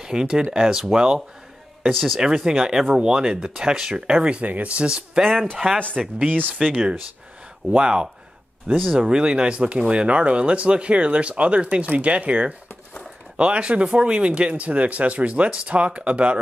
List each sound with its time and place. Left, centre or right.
0.0 s speech: centre
5.6 s speech: right
6.6 s speech: centre